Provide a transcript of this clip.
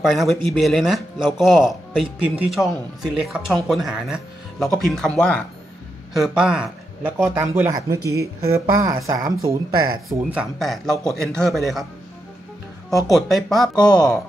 ไปนะเว็บ eBay เลยนะ เราก็ไปพิมพ์ที่ช่อง select ครับช่องค้นหานะ เราก็พิมพ์คำว่า Herpa แล้วก็ตามด้วยรหัสเมื่อกี้ Herpa 308038 เรากด enter ไปเลยครับ พอกดไปปั๊บก็